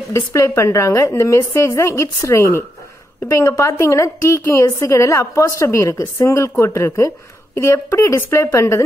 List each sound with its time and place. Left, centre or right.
0.1 s a woman's voice: left